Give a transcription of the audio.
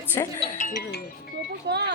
হচ্ছে।